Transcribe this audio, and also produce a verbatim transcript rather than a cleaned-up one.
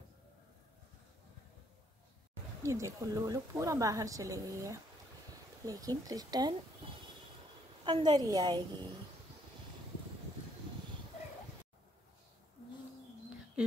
ये देखो लोलो पूरा बाहर चले गई है, लेकिन रिटर्न अंदर ही आएगी।